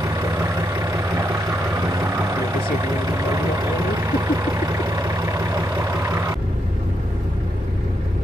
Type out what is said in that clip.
(no speech)